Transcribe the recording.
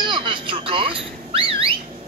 Mr. Gus.